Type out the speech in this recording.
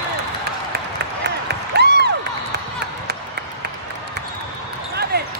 Love it.